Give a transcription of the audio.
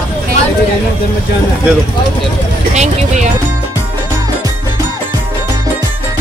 दे दो। Thank you भैया।